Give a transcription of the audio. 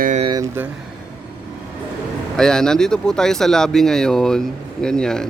And ayan, nandito po tayo sa lobby ngayon. Ganyan.